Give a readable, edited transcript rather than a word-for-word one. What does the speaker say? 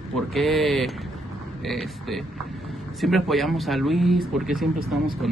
¿Por qué siempre apoyamos a Luis? ¿Por qué siempre estamos con